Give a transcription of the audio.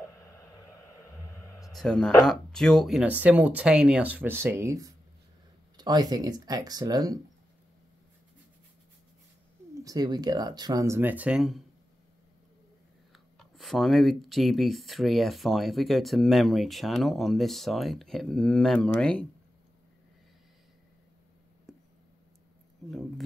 Turn that up. Dual, you know, simultaneous receive, which I think is excellent. See if we get that transmitting. Fine, maybe GB3FI. If we go to memory channel on this side, hit memory.